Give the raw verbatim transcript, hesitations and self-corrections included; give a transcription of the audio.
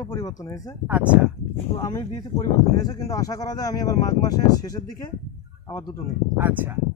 পরিবর্তন হয়েছে। আচ্ছা, কিন্তু আমি দিয়েছি পরিবর্তন হয়েছে, কিন্তু আশা করা যায় আমি আবার মাঘ মাসের শেষের দিকে আবার দুটো নেব। আচ্ছা।